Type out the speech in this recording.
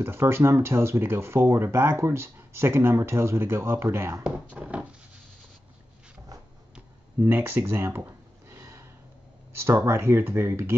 The first number tells me to go forward or backwards. Second number tells me to go up or down. Next example. Start right here at the very beginning.